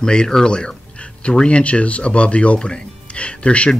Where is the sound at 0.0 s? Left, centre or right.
Centre.